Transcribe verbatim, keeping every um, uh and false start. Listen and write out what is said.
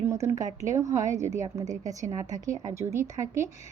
মতন কাটলেও হয় যদি আপনাদের কাছে না থাকে, আর যদি থাকে।